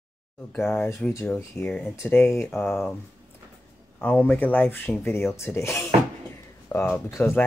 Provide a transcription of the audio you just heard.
So guys, Reijiro here, and today I will make a live stream video today because